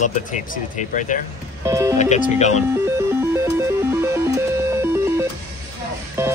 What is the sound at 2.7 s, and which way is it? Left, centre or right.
Music, centre.